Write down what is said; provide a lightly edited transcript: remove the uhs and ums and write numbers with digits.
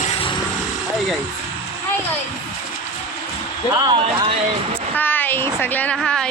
Hi guys. Hi. Hi सगळ्यांना, हाय.